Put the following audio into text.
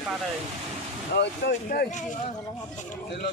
Oh, ito, ito.